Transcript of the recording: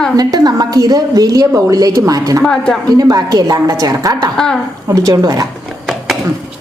എന്നിട്ട് നമുക്കിത് വലിയ ബൗളിലേക്ക് മാറ്റണം. മാറ്റാം. പിന്നെ ബാക്കിയെല്ലാം കൂടെ ചേർക്കാം കേട്ടോ. ഒടിച്ചോണ്ട് വരാം.